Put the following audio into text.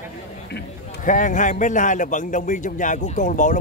Khang 2m2 là vận động viên trong nhà của câu lạc bộ.